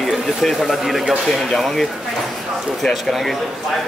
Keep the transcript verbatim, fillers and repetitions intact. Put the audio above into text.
جتھے ساڈا جی لگیا اوتھے اسیں جاواں گے تے اوتھے عیش کراں گے۔